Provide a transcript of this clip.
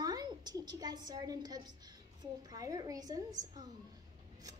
Teach you guys certain tips for private reasons.